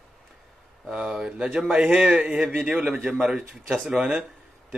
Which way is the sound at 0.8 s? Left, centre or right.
Centre.